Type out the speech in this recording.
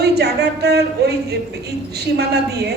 ওই জায়গাটার ওই সীমানা দিয়ে।